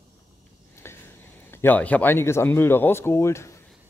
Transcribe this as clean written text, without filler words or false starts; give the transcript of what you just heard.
Ja, ich habe einiges an Müll da rausgeholt.